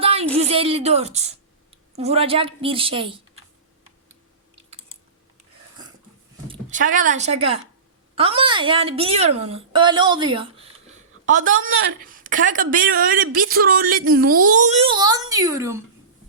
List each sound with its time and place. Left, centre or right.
0.0 s a sound: right
0.3 s a woman's voice: right
6.5 s a woman's voice: right; by 15.8 s centre